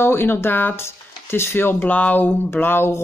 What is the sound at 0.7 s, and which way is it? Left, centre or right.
Speech, left.